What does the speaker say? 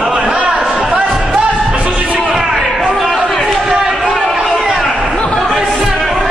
Що ти чекаєш?